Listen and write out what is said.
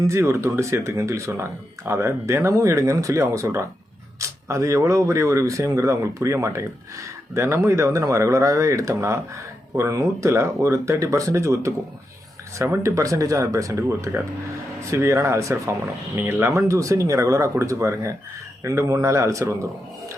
இஞ்சி ஒரு துண்டு சேர்த்துக்குன்னு சொல்லி சொன்னாங்க. அதை தினமும் எடுங்கன்னு சொல்லி அவங்க சொல்கிறாங்க. அது எவ்வளோ பெரிய ஒரு விஷயங்கிறது அவங்களுக்கு புரிய மாட்டேங்குது. தினமும் இதை வந்து நம்ம ரெகுலராகவே எடுத்தோம்னா ஒரு 100ல் ஒரு 30% ஒத்துக்கும், 70% ஆன பேஷண்ட்டுக்கு ஒத்துக்காது. சிவியரான அல்சர் ஃபார்ம் பண்ணும். நீங்கள் லெமன் ஜூஸை நீங்கள் ரெகுலராக குடிச்சு பாருங்கள், 2-3 நாளே அல்சர் வந்துடும்.